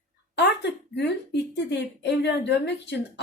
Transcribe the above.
Artık gül bitti deyip evlerine dönmek için.